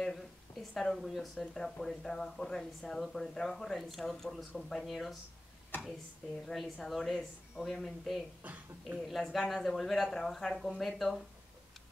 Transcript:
Estar orgulloso por el trabajo realizado, por el trabajo realizado por los compañeros realizadores, obviamente las ganas de volver a trabajar con Beto.